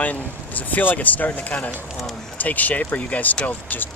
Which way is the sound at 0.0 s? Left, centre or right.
Left.